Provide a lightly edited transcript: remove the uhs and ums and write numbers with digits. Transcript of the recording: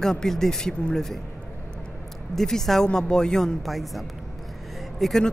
Gen anpil defi pou m leve. Defi sa yo, m ap ba w yonn, pa egzanp. E ke nou.